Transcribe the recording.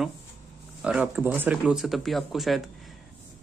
और आपके बहुत सारे क्लोथ्स है तब भी आपको शायद।